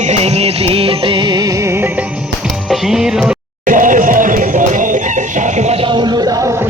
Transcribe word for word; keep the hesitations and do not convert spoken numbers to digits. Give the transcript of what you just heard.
ভেঙে দিতে। ক্ষীর। শাক বাজাও।